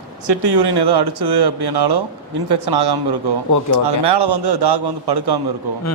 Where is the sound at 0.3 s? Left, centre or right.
Right.